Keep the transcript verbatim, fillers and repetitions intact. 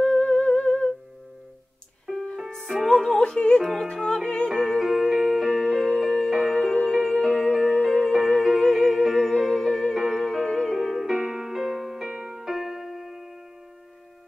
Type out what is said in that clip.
その日のために。